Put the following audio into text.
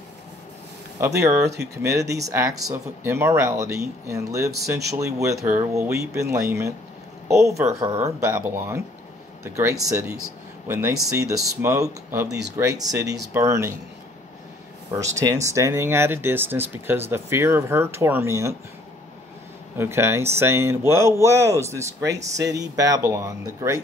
Of the earth who committed these acts of immorality and lived sensually with her will weep and lament over her, Babylon, the great cities, when they see the smoke of these great cities burning. Verse 10, standing at a distance because the fear of her torment, okay, saying, woe, woe is this great city Babylon, the great